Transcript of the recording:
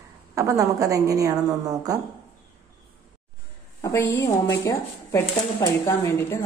അപ്പം നമുക്കതെങ്ങനെയാണെന്നൊന്ന് നോക്കാം. അപ്പം ഈ ഓമയ്ക്ക പെട്ടെന്ന് പഴുക്കാൻ വേണ്ടിയിട്ട്